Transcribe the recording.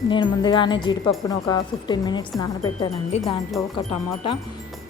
నేను ముందుగానే జీడిపప్పును ఒక 15 మినిట్స్ నానబెట్టానండి. దాంట్లో ఒక టమాటా,